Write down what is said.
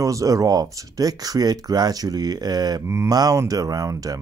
Erupt, they create gradually a mound around them.